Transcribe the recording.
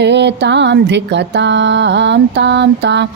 तां धिकतां तां तां.